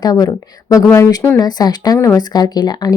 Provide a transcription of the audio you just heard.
वरून भगवान विष्णूंना साष्टांग नमस्कार केला आणि.